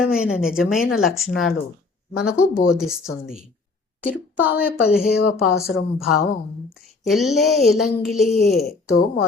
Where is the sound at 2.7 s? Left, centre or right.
Centre.